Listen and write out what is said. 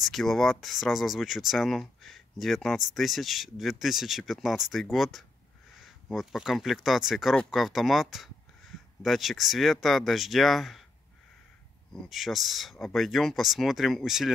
Киловатт, сразу озвучу цену. 19 тысяч, 2015 год. Вот по комплектации коробка автомат, датчик света, дождя. Вот, сейчас обойдем, посмотрим. Усиленный.